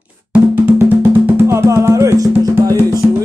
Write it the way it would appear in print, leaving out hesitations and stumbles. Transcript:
Obalaro Exu, Mojubá Exu.